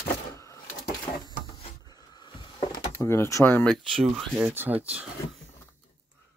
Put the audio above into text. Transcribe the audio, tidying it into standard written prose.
We're going to try and make two airtight.